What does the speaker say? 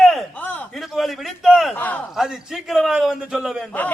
இடுப்பு வலி பிடித்தால் அது சீக்கிரமாக வந்து சொல்ல வேண்டும்.